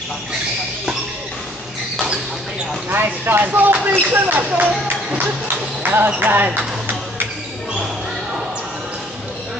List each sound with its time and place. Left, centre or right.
2.9 s speech: right
5.8 s basketball bounce: right
6.1 s speech: right